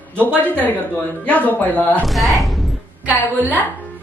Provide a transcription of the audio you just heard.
झोपायची तयारी करतोय, या झोपायला. काय काय बोलला?